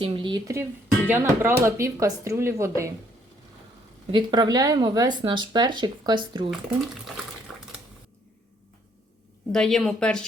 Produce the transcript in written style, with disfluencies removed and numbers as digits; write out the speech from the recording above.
Літрів. Я набрала пів кастрюлі води. Відправляємо весь наш перчик в кастрюльку. Даємо перчику.